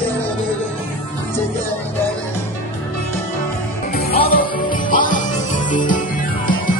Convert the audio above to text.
Together, baby.